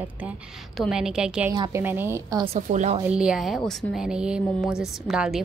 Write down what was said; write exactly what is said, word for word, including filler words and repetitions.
लगते हैं। तो मैंने क्या किया, यहाँ पे मैंने सफोला ऑयल लिया है, उसमें मैंने ये मोमोज डाल दिए।